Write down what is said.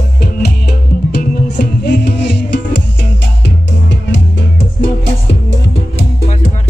Pasukan.